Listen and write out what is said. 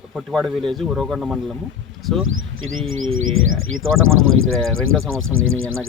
Pottipadu village, Uravakonda మండలము. So ఇది ఈ తోట మనము ఇది రెండో సంవత్సరం నేను ఈ అన్న.